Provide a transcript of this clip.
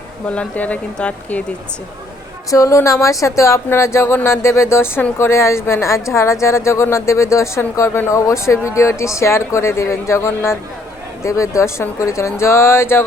ভলান্টিয়াররা কিন্তু আটকিয়ে দিচ্ছে। চলুন আমার সাথে আপনারা জগন্নাথ দেবের দর্শন করে আসবেন। আর যারা যারা জগন্নাথ দেবের দর্শন করবেন অবশ্যই ভিডিওটি শেয়ার করে দেবেন। জগন্নাথ দেবের দর্শন করে চলুন। জয়।